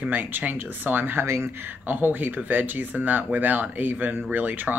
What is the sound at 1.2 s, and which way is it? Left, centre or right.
Speech, right.